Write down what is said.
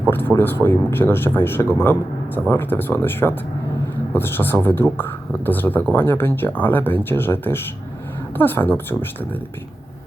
Portfolio swoim Księga Życia Fajniejszego mam zawarte, wysłane w świat. Dotychczasowy druk do zredagowania będzie, ale będzie, że też to jest fajną opcją, myślę, najlepiej.